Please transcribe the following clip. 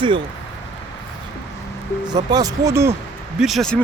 Сил. Запас ходу більше.